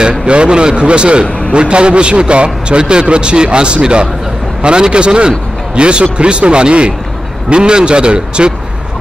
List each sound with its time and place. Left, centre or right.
0.3 s a man's voice: right